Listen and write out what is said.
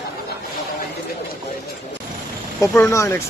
Po pronarën e.